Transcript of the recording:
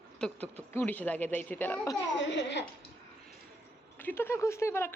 तुक तुक तुक, केवढीच्या जागेत जायचे त्याला. तिथं का घुसतंय मला?